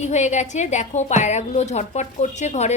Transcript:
হয়ে গেছে। দেখো পায়রাগুলো ঝটপট করছে ঘরের।